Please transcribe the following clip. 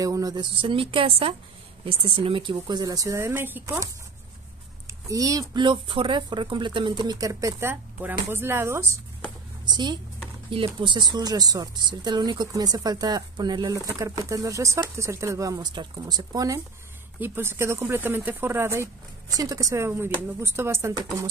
Uno de esos en mi casa. Este, si no me equivoco, es de la Ciudad de México. Y lo forré completamente mi carpeta por ambos lados, ¿sí? Y le puse sus resortes. Ahorita lo único que me hace falta ponerle a la otra carpeta es los resortes. Ahorita les voy a mostrar cómo se ponen. Y pues quedó completamente forrada y siento que se ve muy bien. Me gustó bastante cómo